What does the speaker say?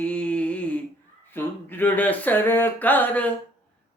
सुदृढ सरकार.